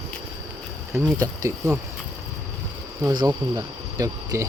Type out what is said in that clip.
Hav nyuj cov twm tuaj noj zaub puag nram cov kev.